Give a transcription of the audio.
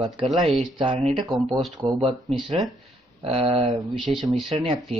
ඉවත් කරලා ඒ ස්ථානයට කොම්පෝස්ට් කොව්බත් මිශ්‍ර විශේෂ මිශ්‍රණයක්.